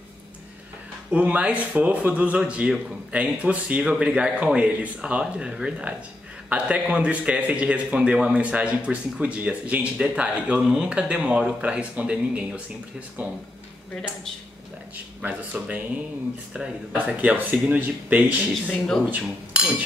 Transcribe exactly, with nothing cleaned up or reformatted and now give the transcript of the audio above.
O mais fofo do zodíaco. É impossível brigar com eles. Olha, é verdade. Até quando esquecem de responder uma mensagem por cinco dias. Gente, detalhe, eu nunca demoro pra responder ninguém. Eu sempre respondo. Verdade. Verdade. Mas eu sou bem distraído. Esse aqui é o signo de peixes. O último.